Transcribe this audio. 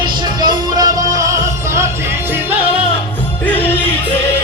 गौरवासाठी झिजला दिल्लीचे.